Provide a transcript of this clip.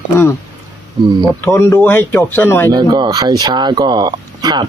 อดทนดูให้จบซะหน่อย แล้วก็ใครช้าก็พลาด